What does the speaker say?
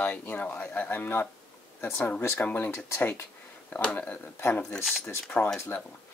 I'm not, that's not a risk I'm willing to take on a pen of this prize level.